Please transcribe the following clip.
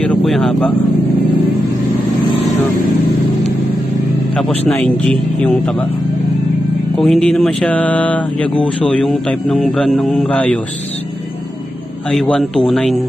Po yung haba. No? Tapos 9G yung taba. Kung hindi naman siya Yaguso, yung type ng brand ng Rayos ay 129.